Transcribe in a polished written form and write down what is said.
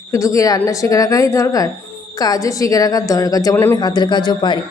শুধু কি রান্না শিখে রাখাই দরকার? কাজও শিখে রাখার দরকার। যেমন আমি হাতের কাজও পারি।